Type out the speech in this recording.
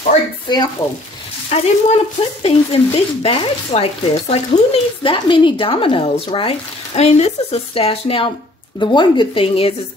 For example, I didn't want to put things in big bags like this. Like, who needs that many dominoes, right? I mean, this is a stash. Now, the one good thing is